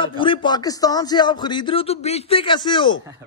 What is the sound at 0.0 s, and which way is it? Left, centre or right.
Speech, centre.